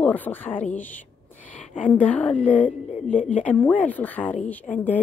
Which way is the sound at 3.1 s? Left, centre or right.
Left.